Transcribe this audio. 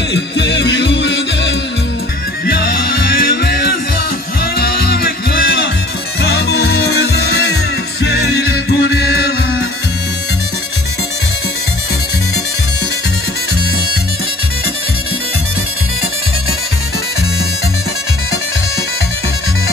Tebi u nedelju. Ja je vezla, ona me klela, pa Bog da je kćeri ne ponijela.